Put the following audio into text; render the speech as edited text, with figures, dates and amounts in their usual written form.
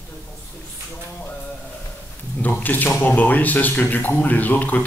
De construction. Donc question pour Boris, est-ce que du coup les autres côtés